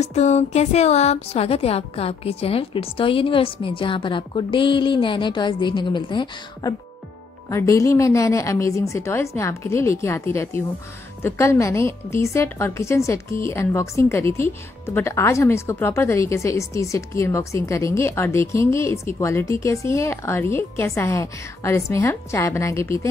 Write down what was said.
दोस्तों, कैसे हो आप। स्वागत है आपका आपके channel kids toy universe में, जहां पर आपको डेली नए नए टॉयज़ देखने को मिलते हैं और डेली मैं नए नए अमेजिंग से टॉयज़ मैं आपके लिए लेके आती रहती हूँ। तो कल मैंने टी सेट और किचन सेट की अनबॉक्सिंग करी थी, तो बट आज हम इसको प्रॉपर तरीके से इस टी सेट की अनबॉक्सिंग करेंगे और देखेंगे इसकी क्वालिटी कैसी है और ये कैसा है, और इसमें हम चाय बना के पीते हैं।